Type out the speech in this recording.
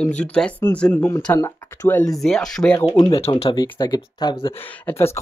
Im Südwesten sind momentan aktuell sehr schwere Unwetter unterwegs. Da gibt es teilweise etwas